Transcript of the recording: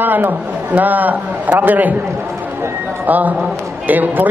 Ano, na robbery. 4